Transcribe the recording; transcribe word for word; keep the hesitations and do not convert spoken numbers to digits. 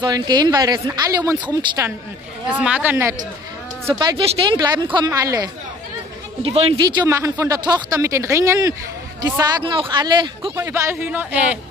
Sollen gehen, weil da sind alle um uns rumgestanden. Das mag er nicht. Sobald wir stehen bleiben, kommen alle. Und die wollen Video machen von der Tochter mit den Ringen. Die sagen auch alle, guck mal, überall Hühner, äh,